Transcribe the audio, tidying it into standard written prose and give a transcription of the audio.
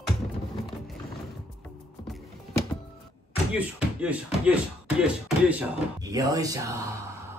よいしょ、よいしょ、よいしょ、よいしょ、よいしょ、よいしょ。